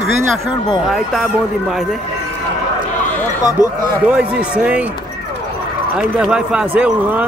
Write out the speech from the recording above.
Vendo e achando bom. Aí tá bom demais, né? 2.100. Ainda vai fazer um ano.